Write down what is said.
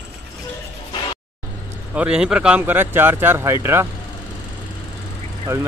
और यहीं पर काम कर रहा है 4-4 हाइड्रा। अभी मैं।